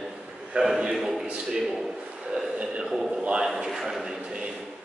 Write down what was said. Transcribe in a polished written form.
Have the vehicle be stable and hold the line that you're trying to maintain.